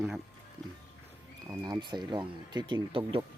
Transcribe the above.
นะครับ เอาน้ำใส่ร่องที่จริงต้องยก